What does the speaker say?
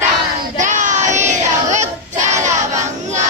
Dravida Utkal Banga.